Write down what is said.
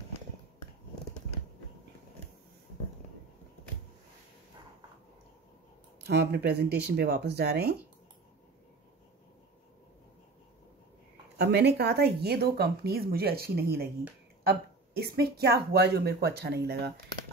हम अपने प्रेजेंटेशन पे वापस जा रहे हैं। अब मैंने कहा था ये दो कंपनीज मुझे अच्छी नहीं लगी। अब इसमें क्या हुआ जो मेरे को अच्छा नहीं लगा?